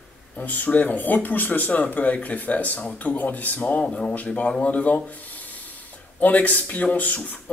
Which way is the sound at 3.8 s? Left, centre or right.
Centre.